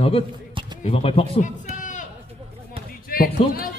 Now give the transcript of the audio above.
No good. Rebound by Poksu. Poksu.